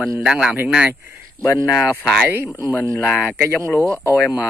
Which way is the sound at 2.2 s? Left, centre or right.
Right.